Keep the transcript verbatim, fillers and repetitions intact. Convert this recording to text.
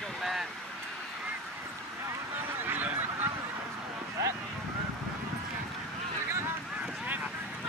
Go, Matt.